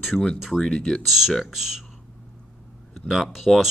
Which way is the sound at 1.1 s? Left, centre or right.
Centre.